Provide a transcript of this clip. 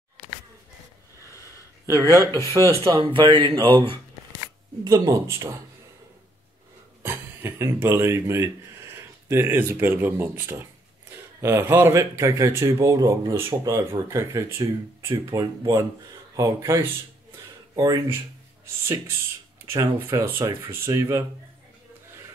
There we go, the first unveiling of the monster. And believe me, it is a bit of a monster. Heart of it, KK2 board. I'm going to swap that over a KK2 2.1 hard case. Orange 6-channel fail-safe receiver.